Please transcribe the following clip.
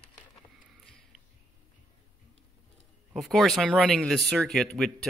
Of course, I'm running this circuit with